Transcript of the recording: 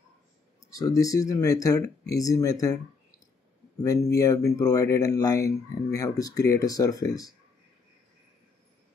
So this is the method, easy method, when we have been provided a line and we have to create a surface.